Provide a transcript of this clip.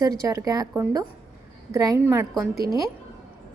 ಜಾರ್ಗೆ ಹಾಕ್ಕೊಂಡು ಗ್ರೈಂಡ್ ಮಾಡ್ಕೊತೀನಿ.